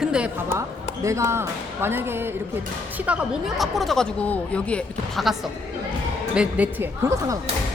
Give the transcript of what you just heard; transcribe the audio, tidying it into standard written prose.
근데 봐봐. 내가 만약에 이렇게 치다가 몸이 거꾸러져가지고 여기에 이렇게 박았어. 네트에. 그런 거 상관없어.